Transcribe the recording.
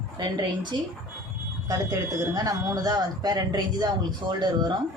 2.5 inch கழுத்து எடுத்துக்கிறேங்க. நான் 3 தான் வைப்பேன். 2.5 இன்ச்சு தான் உங்களுக்கு ஷோல்டர் வரும்.